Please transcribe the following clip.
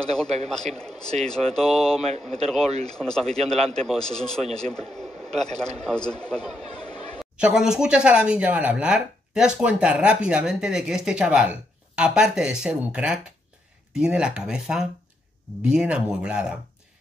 De golpe, me imagino. Sí, sobre todo meter gol con nuestra afición delante, pues es un sueño siempre. Gracias, Lamine. A usted, gracias. O sea, cuando escuchas a Lamine Yamal hablar, te das cuenta rápidamente de que este chaval, aparte de ser un crack, tiene la cabeza bien amueblada.